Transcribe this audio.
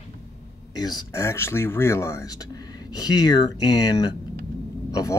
Is actually realized here in, of